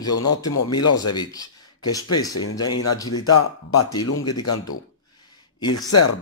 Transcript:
Un ottimo Milosevic che spesso in agilità batte i lunghi di Cantù. Il serbo.